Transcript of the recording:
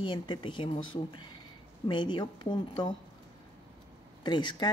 Siguiente tejemos un medio punto, 3